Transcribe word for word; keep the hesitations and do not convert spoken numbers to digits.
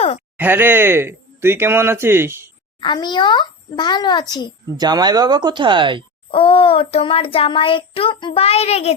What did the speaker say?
হ্যাঁ রে, তুই কেমন আছিস? আমিও ভালো আছি। জামাই বাবা কোথায়? ও, তোমার জামাই একটু বাইরে গেছে।